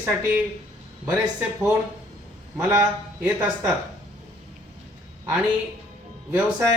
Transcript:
साठी बरेचसे फोन मला येत असतात आणि व्यवसाय.